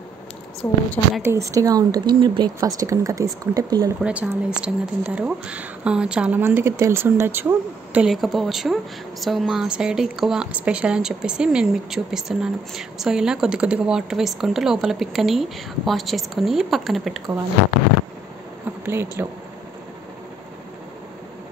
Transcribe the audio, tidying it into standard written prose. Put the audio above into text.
So చాలా టేస్టీగా ఉంటుంది. మీరు బ్రేక్ఫాస్ట్ కనుక తీసుకుంటే పిల్లలు కూడా చాలా ఇష్టంగా తింటారు. చాలామందికి తెలిసి ఉండొచ్చు, తెలియకపోవచ్చు. సో మా సైడ్ ఎక్కువ స్పెషల్ అని చెప్పేసి నేను మీకు చూపిస్తున్నాను. సో ఇలా కొద్ది కొద్దిగా వాటర్ వేసుకుంటూ లోపల పిక్కని వాష్ చేసుకొని పక్కన పెట్టుకోవాలి ఒక ప్లేట్లో.